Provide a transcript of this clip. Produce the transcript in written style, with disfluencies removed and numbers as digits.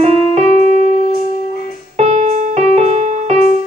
(no speech)